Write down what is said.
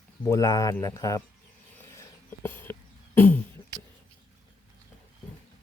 โบราณนะครับ